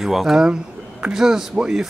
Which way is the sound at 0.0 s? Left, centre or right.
Centre.